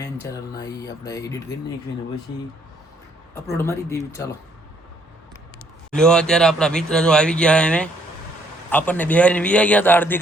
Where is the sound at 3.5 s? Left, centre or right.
Centre.